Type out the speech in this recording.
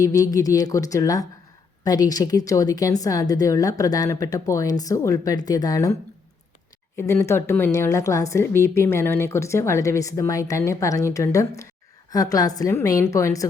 V ഗിരിയെക്കുറിച്ചുള്ള പരീക്ഷയ്ക്ക് ചോദിക്കാൻ സാധ്യതയുള്ള പ്രധാനപ്പെട്ട പോയിന്റ്സ് ഉൾപ്പെടുത്തിയതാണ്. ഇതിന് തൊട്ട് മുന്നേയുള്ള ക്ലാസ്സിൽ VP മേനോനെക്കുറിച്ച് വളരെ വിശദമായി തന്നെ പറഞ്ഞിട്ടുണ്ട്. ആ ക്ലാസ്സിലും മെയിൻ പോയിന്റ്സ്.